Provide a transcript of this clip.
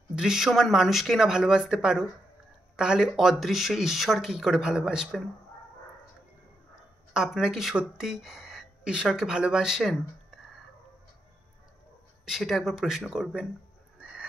দৃশ্যমান মানুষকেই না ভালোবাসতে পারো, তাহলে অদৃশ্য ঈশ্বরকে কী করে ভালোবাসবেন? আপনারা কি সত্যি ঈশ্বরকে ভালোবাসেন? সেটা একবার প্রশ্ন করবেন।